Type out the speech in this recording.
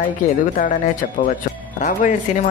స్థాయికి ఎదుగుతాడనే చెప్పవచ్చు. రాబోయే సినిమా.